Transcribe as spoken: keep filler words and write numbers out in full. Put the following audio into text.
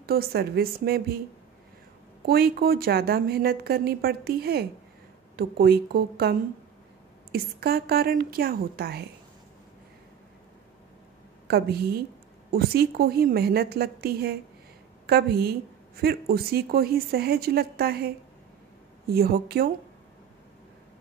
तो सर्विस में भी। कोई को ज़्यादा मेहनत करनी पड़ती है तो कोई को कम। इसका कारण क्या होता है? कभी उसी को ही मेहनत लगती है, कभी फिर उसी को ही सहज लगता है। यह क्यों?